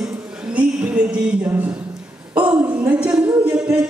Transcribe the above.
Міг би не діяв. Ой, натягну я п'ять.